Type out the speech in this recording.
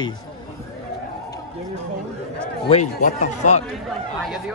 Wait, what the fuck?